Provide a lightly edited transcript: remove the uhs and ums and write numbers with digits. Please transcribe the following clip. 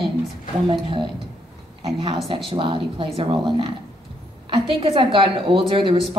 Womanhood and how sexuality plays a role in that. I think as I've gotten older, the